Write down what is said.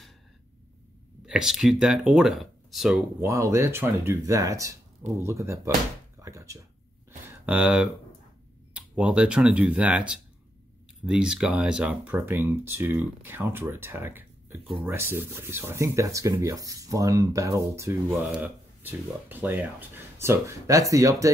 Execute that order. So while they're trying to do that, oh, look at that bug. I gotcha. While they're trying to do that, these guys are prepping to counterattack aggressively. So I think that's going to be a fun battle to play out. So that's the update.